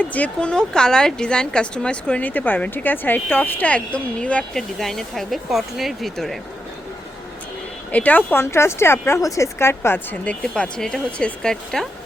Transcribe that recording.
যে কোনো colour design customise করে নিতে পারবেন, ঠিক আছে? আর এই টপসটা একদম নিউ একটা ডিজাইনে থাকবে কটনের ভিতরে। এটাও কন্ট্রাস্টে আপনারা হচ্ছে স্কার্ট পাচ্ছেন, দেখতে পাচ্ছেন এটা হচ্ছে স্কার্টটা।